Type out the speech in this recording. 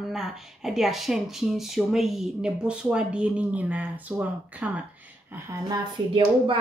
Na ɛde ahyɛ nkyen nsuo mu ayi ne bo so adeɛ no nyinaa so wɔn kama. Aha, na afei deɛ woba.